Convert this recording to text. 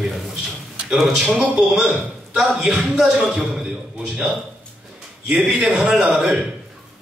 것이죠. 여러분, 천국 복음은 딱 이 한 가지만 기억하면 돼요. 무엇이냐? 예비된 하늘나라를.